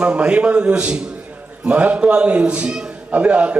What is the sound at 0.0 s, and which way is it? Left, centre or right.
A man's voice, centre.